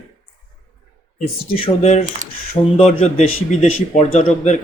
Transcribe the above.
এই স্মৃতিসৌধের সৌন্দর্য দেশি বিদেশি পর্যটকদের।